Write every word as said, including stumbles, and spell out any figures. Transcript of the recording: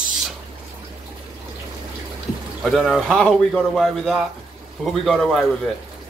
I don't know how we got away with that, but we got away with it.